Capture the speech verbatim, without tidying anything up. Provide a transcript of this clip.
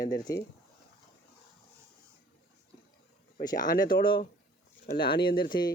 અંદરથી. પછી આને તોડો એટલે આની અંદરથી.